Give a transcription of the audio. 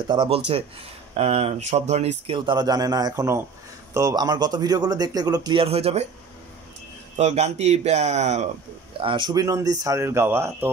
তারা বলছে সব ধরনের স্কেল তারা জানে না এখনও। তো আমার গত ভিডিওগুলো দেখলে এগুলো ক্লিয়ার হয়ে যাবে। তো গানটি সুবীর নন্দী স্যারের গাওয়া। তো।